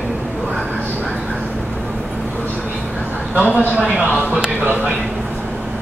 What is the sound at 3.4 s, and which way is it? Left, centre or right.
A man's voice, right.